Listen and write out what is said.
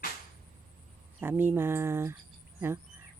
สามีมา นะ